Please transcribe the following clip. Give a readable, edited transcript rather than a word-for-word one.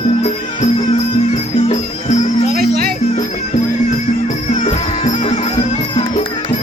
สวยสวย